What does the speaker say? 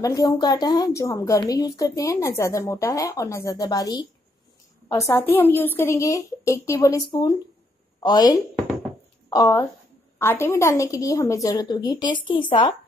Normal गेहूं का आटा है जो हम घर में यूज़ करते हैं, ना ज़्यादा मोटा है और ना ज़्यादा बारीक। और साथ ही हम यूज़ करेंगे 1 table spoon oil. और आटे में डालने के लिए हमें ज़रूरत होगी टेस्ट के हिसाब।